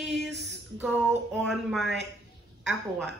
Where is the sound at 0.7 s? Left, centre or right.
Centre.